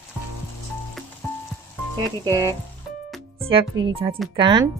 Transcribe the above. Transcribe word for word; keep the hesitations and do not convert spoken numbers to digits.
Jadi deh, siap disajikan.